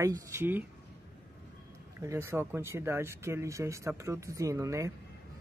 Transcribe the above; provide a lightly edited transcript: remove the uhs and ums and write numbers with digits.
Haiti. Olha só a quantidade que ele já está produzindo, né?